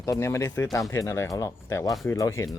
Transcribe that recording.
ต้นนี้ไม่ได้ซื้อตามเทรนอะไรเขาหรอก แต่ว่าคือเราเห็น